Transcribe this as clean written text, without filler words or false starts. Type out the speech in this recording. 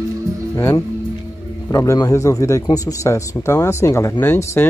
Vendo? Problema resolvido aí com sucesso. Então é assim, galera, nem sempre.